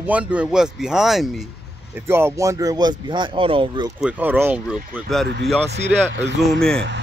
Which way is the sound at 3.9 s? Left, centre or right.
Centre.